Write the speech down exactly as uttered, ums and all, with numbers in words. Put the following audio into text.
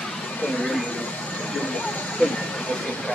动员母，用更。